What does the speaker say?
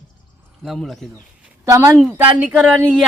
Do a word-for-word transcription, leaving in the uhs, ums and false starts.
ના, હું લખી દઉં. તમને તાર નીકળવાની.